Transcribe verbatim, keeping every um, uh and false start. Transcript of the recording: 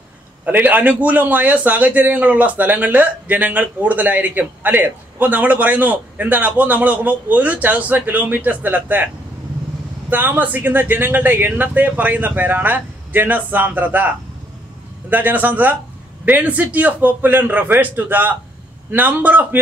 അല്ലെങ്കിൽ അനുകൂലമായ സാഹചര്യങ്ങളുള്ള സ്ഥലങ്ങളിൽ ജനങ്ങൾ കൂടുതലായിരിക്കും, അല്ലെ? അപ്പൊ നമ്മൾ പറയുന്നു എന്താണ്? അപ്പോൾ നമ്മൾ നോക്കുമ്പോൾ ഒരു ചതുരശ്ര കിലോമീറ്റർ സ്ഥലത്ത് താമസിക്കുന്ന ജനങ്ങളുടെ എണ്ണത്തെ പറയുന്ന പേരാണ് ജനസാന്ദ്രത. എന്താ ജനസാന്ദ്രത? Density of population refers to the number of.